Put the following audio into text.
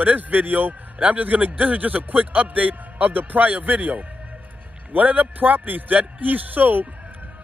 This video, and I'm just gonna, this is just a quick update of the prior video. One of the properties that he sold